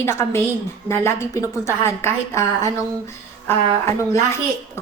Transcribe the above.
Pinaka-main na laging pinupuntahan kahit anong lahi.